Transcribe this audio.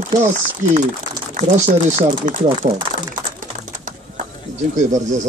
Kowski. Proszę, Ryszard, mikrofon. Dziękuję bardzo za